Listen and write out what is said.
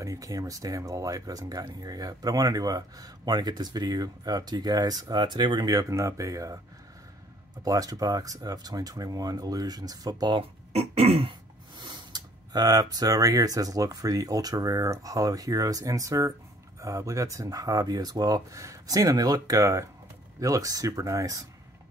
New camera stand with a light, but hasn't gotten here yet. But I wanted to get this video out to you guys. Today we're gonna be opening up a blaster box of 2021 Illusions football. So right here it says look for the ultra rare Holo Heroes insert. I believe that's in Hobby as well. I've seen them; they look super nice.